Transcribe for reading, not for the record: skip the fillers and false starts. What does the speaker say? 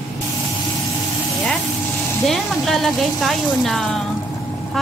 Ayan. Then, maglalagay tayo ng